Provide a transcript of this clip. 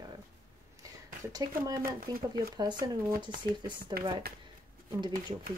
So take a moment, think of your person, and we want to see if this is the right individual for